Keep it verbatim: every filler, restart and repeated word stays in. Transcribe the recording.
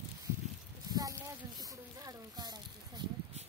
चाललंय अजून तिकडून झाडून काढायचं सगळं.